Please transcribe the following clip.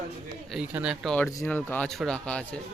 এইখানে একটা অরিজিনাল গাছও রাখা আছে।